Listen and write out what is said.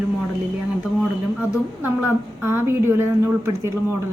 മോഡലില്ലേ, അങ്ങനത്തെ മോഡലും അതും നമ്മൾ ആ വീഡിയോയിൽ തന്നെ ഉൾപ്പെടുത്തിയിട്ടുള്ള മോഡൽ.